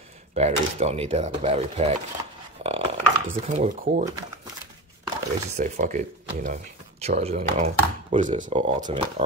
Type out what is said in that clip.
Batteries, don't need that. I have a battery pack. Does it come with a cord? They just say, fuck it, you know, charge it on your own. What is this? Oh, Ultimate.